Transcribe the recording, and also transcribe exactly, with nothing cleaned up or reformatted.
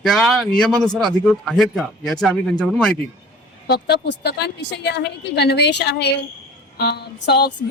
त्या नियमानुसार अधिकृत आहेत का, याची आम्ही त्यांच्याकडून माहिती घेऊ. फक्त पुस्तकांविषयी आहे की गणवेश आहे, सॉक्स?